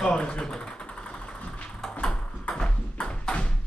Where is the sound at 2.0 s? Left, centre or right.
Left.